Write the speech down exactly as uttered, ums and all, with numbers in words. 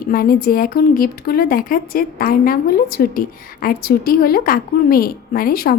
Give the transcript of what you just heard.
মানে যে এখন গিফটগুলো দেখাচ্ছে তার নাম হলো ছুটি, আর ছুটি হলো কাকুর মেয়ে, মানে।